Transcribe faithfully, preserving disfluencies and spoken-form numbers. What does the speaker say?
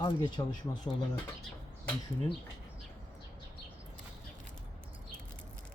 Ar-Ge çalışması olarak düşünün.